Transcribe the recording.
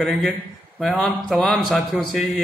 करेंगे। मैं आम तमाम साथियों से ये।